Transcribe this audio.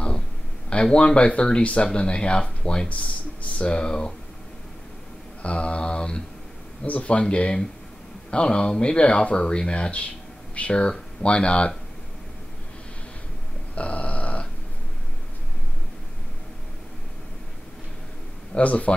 I won by 37.5 points, so it was a fun game. I don't know, maybe I offer a rematch. Sure, why not? That was a fun